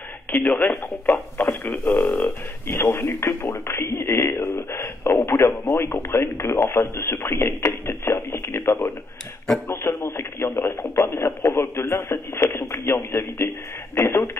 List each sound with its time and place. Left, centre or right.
0.3 s speech: left